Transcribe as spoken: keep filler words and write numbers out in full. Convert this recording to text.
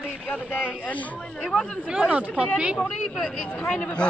The other day, and it wasn't supposed to be anybody, but it's kind of about.